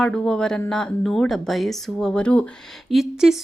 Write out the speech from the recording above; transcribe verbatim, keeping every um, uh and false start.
ಮಾಡುವವರನ್ನು ನೋಡ ಬಯಸುವವರು, ಇಚ್ಛಿಸುವ.